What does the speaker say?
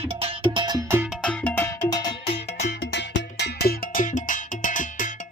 (no speech)